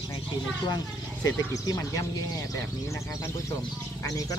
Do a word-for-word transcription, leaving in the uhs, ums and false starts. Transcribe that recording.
ในในช่วงเศรษฐกิจที่มันย่ำแย่แบบนี้นะคะท่านผู้ชม อันนี้ก็